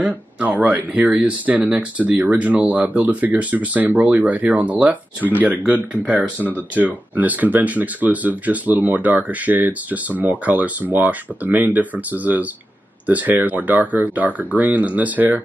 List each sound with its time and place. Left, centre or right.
0.0 s speech: centre